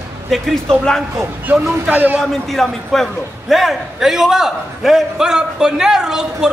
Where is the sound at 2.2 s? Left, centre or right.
Centre.